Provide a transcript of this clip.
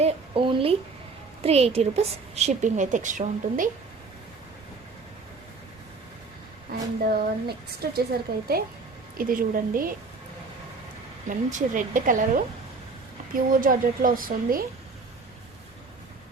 Only 380 rupees, shipping అయితే extra ఉంటుంది. And next వచ్చేసరికి అయితే ఇది చూడండి, మంచి red colour, pure జార్జెట్లో వస్తుంది.